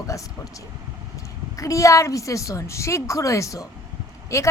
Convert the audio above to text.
প্রকাশ করছে। ক্রিয়ার বিশেষণ, শীঘ্র এসো। এখানে।